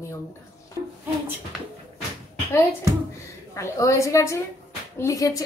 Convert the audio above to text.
নিয়মটা হয়েছে। তাহলে ও এসে গেছে, লিখেছে।